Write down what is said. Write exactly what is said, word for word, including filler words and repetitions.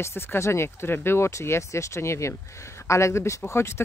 Jest to skażenie, które było, czy jest, jeszcze nie wiem. Ale gdybyś pochodził w